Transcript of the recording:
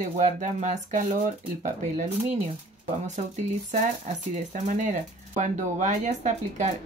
Se guarda más calor el papel aluminio. Vamos a utilizar así de esta manera. Cuando vayas a aplicar